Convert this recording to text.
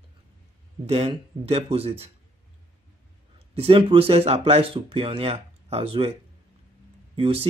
Then deposit. The same process applies to Payoneer as well. You will see.